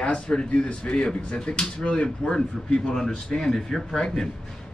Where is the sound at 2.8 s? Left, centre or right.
Centre.